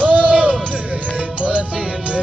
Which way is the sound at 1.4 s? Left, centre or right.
Right.